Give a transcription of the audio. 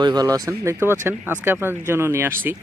সবাই ভালো আছেন। দেখতে পাচ্ছেন আজকে আপনাদের জন্য নিয়ে আসছি।